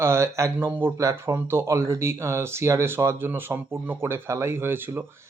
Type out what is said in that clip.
1 নম্বর platform তো already CRS হওয়ার জন্য সম্পূর্ণ করে ফেলাই হয়েছিল।